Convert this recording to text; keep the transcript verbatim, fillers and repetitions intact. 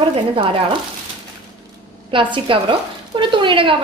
തന്നെ ധാരാളം. പ്ലാസ്റ്റിക് കവറോ ഒരു തുണിയുടെ കവറോ.